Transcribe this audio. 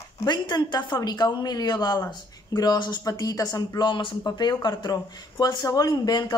Va intentar fabricar un milió d'ales, grosses, petites, amb plomes, amb paper o cartró, qualsevol invent que.